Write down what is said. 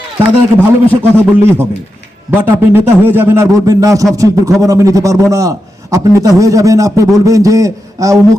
তাদেরকে ভালোবেসে কথা বললেই হবে। বাট আপনি নেতা হয়ে যাবেন আর বলবেন না সব শিল্পীর খবর আমি নিতে পারবো না। আপনি নেতা হয়ে যাবেন, আপনি বলবেন যে অমুক।